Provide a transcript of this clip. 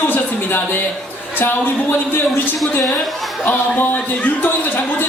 오셨습니다. 네. 자, 우리 부모님들, 우리 친구들, 뭐 이제 율동인 거 잘 못해.